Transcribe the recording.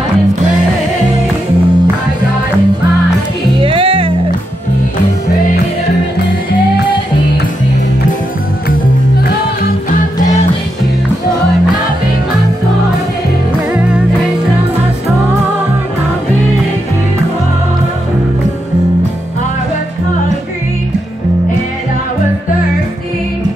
Is great. My God is mighty. Yes. He is greater than anything. So I stop telling you, Lord, how big my storm is. Yes. And tell my storm how big you are. I was hungry and I was thirsty.